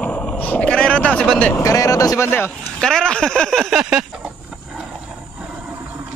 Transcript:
Ay, karera daw si Bande. Karera daw si Bande, oh. Karera!